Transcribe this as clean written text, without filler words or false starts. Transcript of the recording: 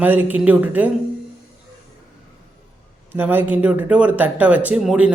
மாதிரி கிண்டி விட்டுட்டு ஒரு தட்டை வச்சு மூடி.